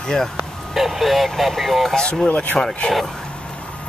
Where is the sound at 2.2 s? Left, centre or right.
Left.